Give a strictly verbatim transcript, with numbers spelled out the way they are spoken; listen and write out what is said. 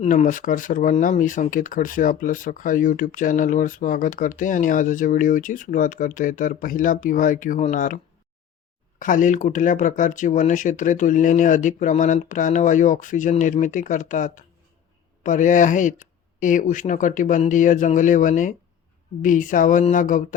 नमस्कार सर्वांना, मी संकेत खडसे आपलं सखा यूट्यूब चॅनलवर स्वागत करते आणि आजच्या व्हिडिओची सुरुवात करते. तर पहिला P Y Q होणार, खालील कुठल्या प्रकारची वनक्षेत्रे तुलनेने अधिक प्रमाणात प्राणवायू ऑक्सिजन निर्मिती करतात? पर्याय आहेत ए उष्णकटिबंधीय जंगले वने, बी सावन्ना गवताळ.